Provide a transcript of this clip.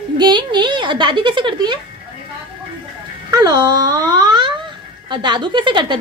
गे गे। और दादी कैसे करती है? हेलो। और दादू कैसे करते हैं?